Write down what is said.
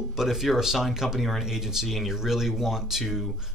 But if you're a sign company or an agency and you really want to